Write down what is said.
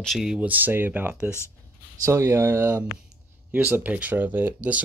would say about this. So yeah, here's a picture of it. This